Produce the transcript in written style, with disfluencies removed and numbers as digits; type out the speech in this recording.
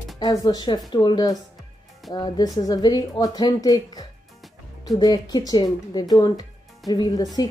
As the chef told us, this is a very authentic to their kitchen. They don't reveal the secret.